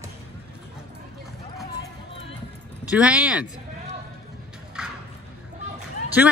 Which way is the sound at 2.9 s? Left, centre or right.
Centre.